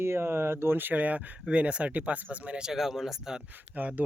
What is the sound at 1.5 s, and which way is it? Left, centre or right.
Speech, right.